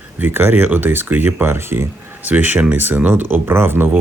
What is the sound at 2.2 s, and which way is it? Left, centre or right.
Speech, right.